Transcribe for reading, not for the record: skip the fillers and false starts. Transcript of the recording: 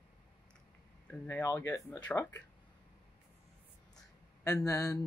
And they all get in the truck. And then